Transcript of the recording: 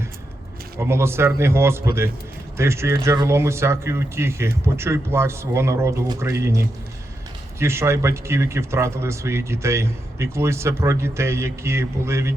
О милосердний Господи, Ти, що є джерелом усякої утіхи, почуй плач свого народу в Україні. Втішай батьків, які втратили своїх дітей. Піклуйся про дітей, які були від.